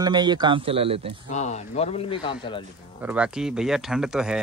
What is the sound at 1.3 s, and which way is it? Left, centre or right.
Speech, left.